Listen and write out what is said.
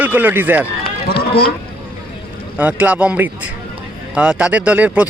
করলো desire club অমৃত, তাদের দলের প্রথম।